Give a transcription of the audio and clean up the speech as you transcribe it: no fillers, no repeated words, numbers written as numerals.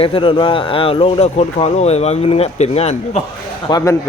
ถนนว่าอ้าวลงเด้อคนของลงว่ามันเป็นงาน ว่ามัน